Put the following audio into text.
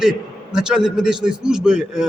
Начальник медичної служби.